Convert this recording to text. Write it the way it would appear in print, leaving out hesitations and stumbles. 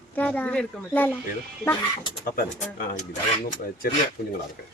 ഏത് തത്തല്ലേ? ആ, ഇല്ല, അതൊന്നും ചെറിയ കുഞ്ഞുങ്ങളാണ് അതൊക്കെ.